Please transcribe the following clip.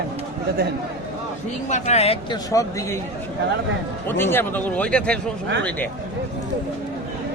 এটা দেখেন। শিং মাথা একটা সব দিকেই ওদিকে মতো গরু, ওইটা থেকে সুন্দর এটা।